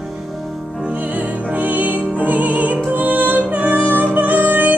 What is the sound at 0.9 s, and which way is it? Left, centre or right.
Music, right.